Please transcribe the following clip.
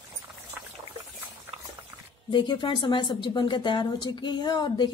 देखिए फ्रेंड्स, हमारी सब्जी बनकर तैयार हो चुकी है और देखिए।